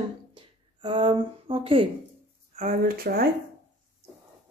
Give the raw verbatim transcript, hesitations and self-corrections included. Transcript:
Um, okay, I will try.